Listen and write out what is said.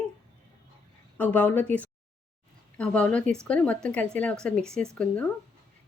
ఒక బౌల్లో తీసుకొని మొత్తం కలిసేలా ఒకసారి మిక్స్ చేసుకుందాం.